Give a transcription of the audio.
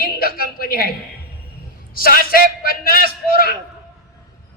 Hind company आहे. 650 पोरा.